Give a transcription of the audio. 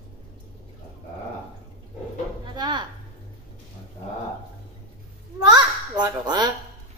Kakak. Kakak. Kakak.